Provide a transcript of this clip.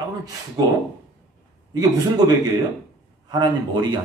죽어. 이게 무슨 고백이에요? 하나님 머리.